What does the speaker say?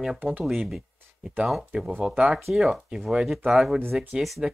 Minha .lib. Então, eu vou voltar aqui, ó, e vou editar e vou dizer que esse daqui